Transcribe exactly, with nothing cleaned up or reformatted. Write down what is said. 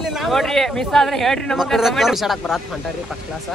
ನೋಡ್ರಿ, ಮಿಸ್ ಆದ್ರೆ ಹೇಳ್ರಿ ನಮಗ. ಮಕ್ಕಳ ಬರಾತ್ ಹೊಂಟಾರ್ರಿ ಫಸ್ಟ್ ಕ್ಲಾಸ್.